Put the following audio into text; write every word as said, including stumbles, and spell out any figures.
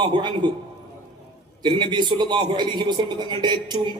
അൻഹു. തിരുനബി സല്ലല്ലാഹു അലൈഹി വസല്ലം തങ്ങളുടെ ഏറ്റവും